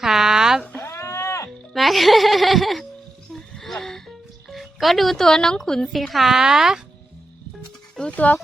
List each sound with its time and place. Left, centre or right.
0.0 s a sound: centre
0.6 s cat: left
0.9 s a sound: left
1.7 s speech: centre
3.3 s music: centre
8.1 s speech: left